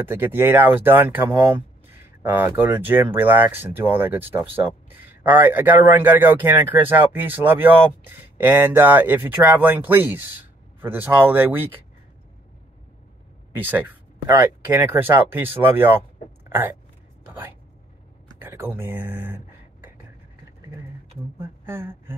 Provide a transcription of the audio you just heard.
To get the 8 hours done, come home, go to the gym, relax, and do all that good stuff. So, all right, I got to run, got to go. K9 Chris out. Peace. I love y'all. And if you're traveling, please, for this holiday week, be safe. All right, K9 Chris out. Peace. I love y'all. All right, bye-bye. Gotta go, man.